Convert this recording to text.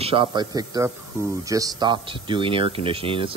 Shop I picked up who just stopped doing air conditioning. It's